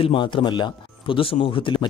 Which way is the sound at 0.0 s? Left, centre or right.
Centre.